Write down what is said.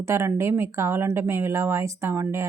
మీకు కావాలంటే మేము ఇలా వాయిస్తామండి.